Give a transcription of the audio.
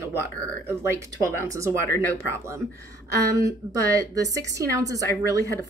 Of water, like 12 ounces of water, no problem. But the 16 ounces, I really had to